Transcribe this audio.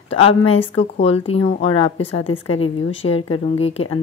तो अब मैं इसको खोलती हूँ और आपके साथ इसका रिव्यू शेयर करूँगी कि।